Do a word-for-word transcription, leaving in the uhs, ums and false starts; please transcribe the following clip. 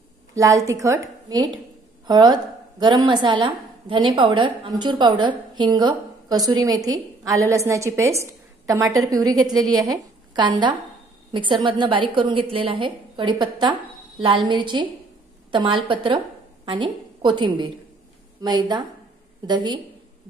लाल तिखट, मीठ, हळद, गरम मसाला, धने पावडर, आमचूर पावडर, हिंग, कसुरी मेथी, आलं लसणाची पेस्ट, टमाटर प्युरी घेतलेली आहे, कांदा मिक्सरमधनं बारीक करून घेतलेला आहे, कढीपत्ता, लाल मिरची, तमालपत्र आणि कोथिंबीर, मैदा, दही.